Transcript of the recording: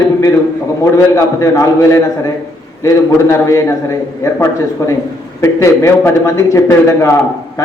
మీరు ఒక 3,000 కాకపోతే 4,000 అయినా సరే, లేదు 3.5 అయినా సరే ఏర్పాటు చేసుకొని పెడితే మేము 10 మందికి చెప్పే విధంగా.